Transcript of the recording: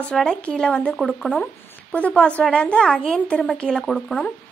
பாஸ்வேர்டை கீழே வந்து கொடுக்கணும். புது பாஸ்வேர்டை வந்து அகெயின் திரும்ப கீழே கொடுக்கணும்.